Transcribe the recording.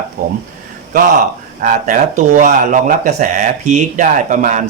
ผมก็แต่ละตัวรองรับกระแส peak ได้ประมาณ